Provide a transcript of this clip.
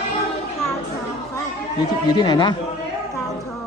กลางทองครับ อยู่ที่ไหนนะ กลางทอง